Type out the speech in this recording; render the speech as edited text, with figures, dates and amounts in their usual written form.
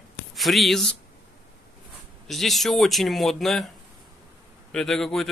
Фриз. Здесь все очень модно. Это какой-то